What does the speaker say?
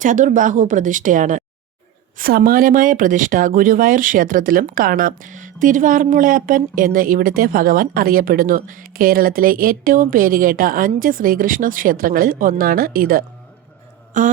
ചതുർബാഹു പ്രതിഷ്ഠയാണ്. സമാനമായ പ്രതിഷ്ഠ ഗുരുവായൂർ ക്ഷേത്രത്തിലും കാണാം. തിരുവാറന്മുളയപ്പൻ എന്ന് ഇവിടുത്തെ ഭഗവാൻ അറിയപ്പെടുന്നു. കേരളത്തിലെ ഏറ്റവും പേരുകേട്ട 5 ശ്രീകൃഷ്ണ ക്ഷേത്രങ്ങളിൽ ഒന്നാണ് ഇത്.